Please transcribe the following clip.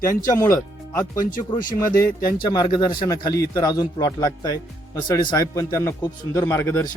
त्यांच्यामुळं आज पंचक्रोशीमध्ये त्यांच्या मार्गदर्शनाखाली इतर अजून प्लॉट लागत आहे. मसाडे साहेब पण त्यांना खूप सुंदर मार्गदर्शन.